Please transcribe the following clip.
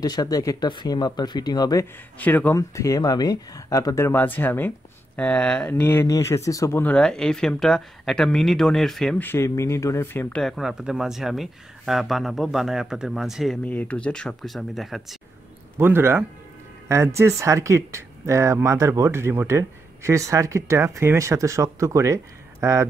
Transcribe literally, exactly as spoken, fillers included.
সাথে এক একটা ফ্রেম আপনার ফিটিং হবে, সেরকম ফ্রেম আমি আপনাদের মাঝে আমি নিয়ে নিয়ে এসেছি। সো বন্ধুরা, এই ফ্রেমটা একটা মিনি ড্রোনের ফ্রেম, সেই মিনি ড্রোনের ফ্রেমটা এখন আপনাদের মাঝে আমি বানাবো, বানায় আপনাদের মাঝে আমি এ টু জেড সব কিছু আমি দেখাচ্ছি। বন্ধুরা, যে সার্কিট মাদারবোর্ড রিমোটের, সেই সার্কিটটা ফ্রেমের সাথে শক্ত করে।